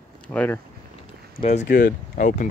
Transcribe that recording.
Later. That's good. I opened.